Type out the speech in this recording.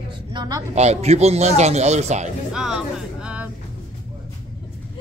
No, not the All right, pupil and lens on the other side. Oh, okay.